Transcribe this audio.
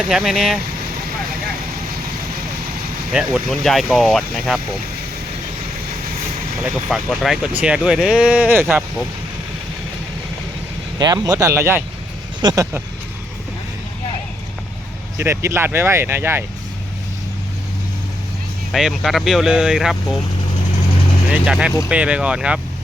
แถมให้แน่ และอุดหนุนยายกอดนะครับผม อะไรก็ฝากกดไลค์กดแชร์ด้วยเด้อครับผม แถมหมดนั่นละยาย สิได้ปิดร้านไว้ไว้นะยาย เต็มคาราเบลเลยครับผม วันนี้จัดให้ปูเป้ไปก่อนครับ